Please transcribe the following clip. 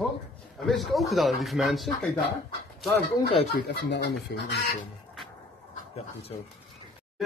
En weet ik ook gedaan, lieve mensen. Kijk daar. Daar heb ik onkruid gesproeid. Even naar onder filmen. Ja, goed zo.